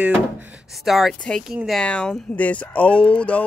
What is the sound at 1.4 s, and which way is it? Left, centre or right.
Speech, centre.